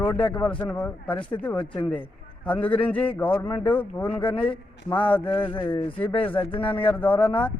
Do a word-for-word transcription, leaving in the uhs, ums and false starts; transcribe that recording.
Road ఎక్కవలసిన పరిస్థితి వచ్చింది. అందుగురించి గవర్నమెంట్ పూనుకొని మా సిపిఐ సత్యనారాయణ గారి ద్వారా.